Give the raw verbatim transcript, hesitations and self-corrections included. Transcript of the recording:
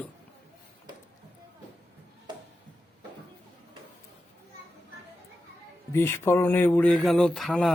বিস্ফোরণে উড়ে গেল থানা।